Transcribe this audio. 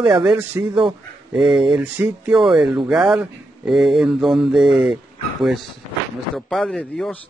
De haber sido el sitio, el lugar en donde pues nuestro Padre Dios.